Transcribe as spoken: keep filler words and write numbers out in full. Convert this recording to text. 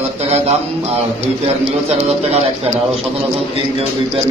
হাজার টাকা দাম, আর দুই পেয়ার নিলেও চার হাজার টাকা, আর এক পেয়ার আর সচরাচর কিং কেউ দুই পেয়ার।